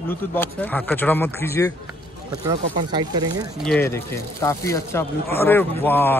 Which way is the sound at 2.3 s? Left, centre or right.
Centre.